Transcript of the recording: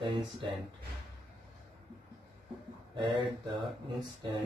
The instant. At the instant.